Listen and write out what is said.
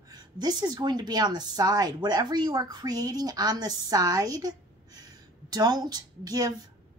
This is going to be on the side. Whatever you are creating on the side, don't give